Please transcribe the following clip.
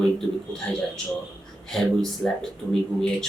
তুমি কোথায় যাচ্ছ? Have you slept? তুমি ঘুমিয়েছ?